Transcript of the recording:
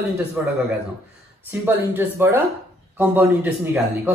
इन्ट्रेस्टबाट गएका छौँ। Simple इन्ट्रेस्टबाट compound interest निकाल्ने।